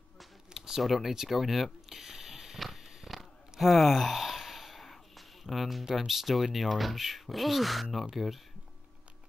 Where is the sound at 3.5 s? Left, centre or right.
Centre.